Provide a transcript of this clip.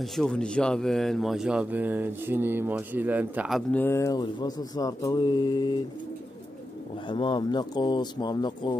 نشوف جابن ما جابن شني ماشي، لأن تعبنا والفصل صار طويل وحمام نقص ما منقص.